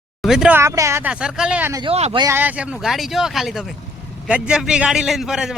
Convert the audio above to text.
મિત્રો, આપણે આયા હતા સર્કલે અને જો આ ભાઈ આયા છે, એમનું ગાડી જો ખાલી તમે, ગજબની ગાડી લઈને ફરે છે.